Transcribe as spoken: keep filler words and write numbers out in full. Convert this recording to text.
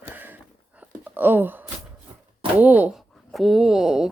어, 오, 고.